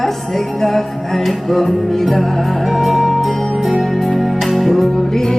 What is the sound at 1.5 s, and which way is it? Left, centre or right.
Music, centre.